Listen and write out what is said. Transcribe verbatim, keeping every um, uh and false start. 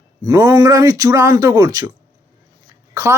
নোংরামি চূড়ান্ত করছো।